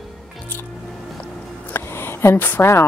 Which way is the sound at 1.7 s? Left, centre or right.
Left.